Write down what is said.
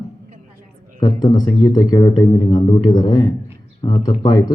ಕರ್ತನ ಸಂಗೀತ ಕೇಳೋ ಟೈಮಲ್ಲಿ ಹಿಂಗೆ ಅಂದ್ಬಿಟ್ಟಿದ್ದಾರೆ, ತಪ್ಪಾಯಿತು.